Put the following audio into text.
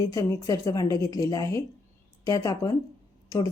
इथं मिक्सरचं भांडं घेतलेलं आहे, त्यात आपण थोडं.